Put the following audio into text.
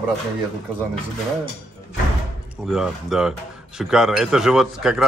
Обратно еду, казаны забираю. Да, шикарно. Это же вот как раз.